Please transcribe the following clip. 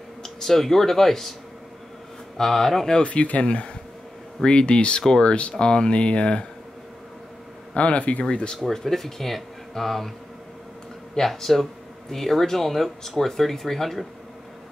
So your device. I don't know if you can read these scores on the... I don't know if you can read the scores, but if you can't, yeah, so the original Note scored 3,300.